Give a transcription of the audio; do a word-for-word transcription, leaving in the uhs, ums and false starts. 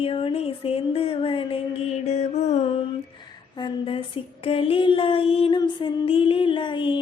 சேர்ந்து வணங்கிடுவோம். அந்த சிக்கலிலாயினும் செந்திலிலாயினும்.